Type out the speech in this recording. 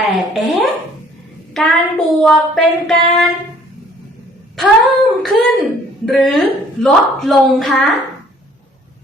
เอ๊ะ การบวกเป็นการ เพิ่มขึ้นหรือลดลงคะ?